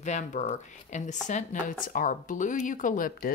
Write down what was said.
November, and the scent notes are blue eucalyptus.